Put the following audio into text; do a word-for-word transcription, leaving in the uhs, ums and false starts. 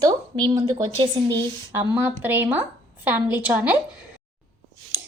మీ ముందుకు వచ్చేసింది అమ్మ ప్రేమ ఫ్యామిలీ ఛానల్.